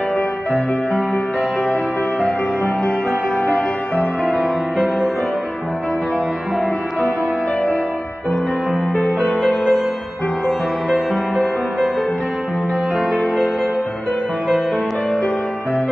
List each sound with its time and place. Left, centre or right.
2.1 s music: left
4.3 s music: centre
9.2 s music: left
9.5 s music: centre